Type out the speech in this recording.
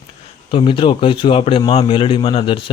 તો મિત્રો, કરીશું આપણે મા મેલડીમાના દર્શન.